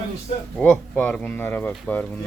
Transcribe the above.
Oh barbunlara bak barbunlara.